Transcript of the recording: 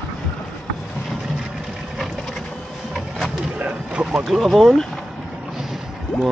I'm gonna put my glove on.